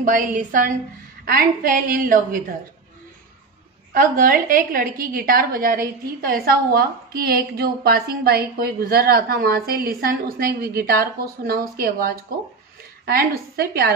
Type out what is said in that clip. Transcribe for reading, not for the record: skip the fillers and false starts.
By listened and fell in love with her. A girl, एक लड़की guitar बजा रही थी, तो ऐसा हुआ कि एक जो पासिंग बाई कोई गुजर रहा था वहां से, लिसन, उसने गिटार को सुना, उसकी आवाज़ को, एंड उससे प्यार।